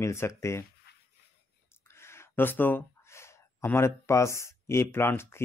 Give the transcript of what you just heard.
मिल सकते हैं। दोस्तों, हमारे पास ये प्लांट की।